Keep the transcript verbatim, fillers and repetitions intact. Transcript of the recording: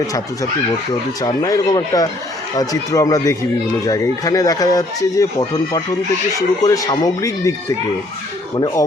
ছাত্রছাত্রী ভর্তি হতে চান না, এরকম একটা আহ, চিত্র আমরা দেখি বিভিন্ন জায়গায়। এখানে দেখা যাচ্ছে যে পঠন পাঠন থেকে শুরু করে সামগ্রিক দিক থেকে মানে।